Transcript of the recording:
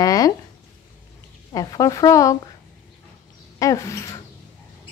N, F for frog. F.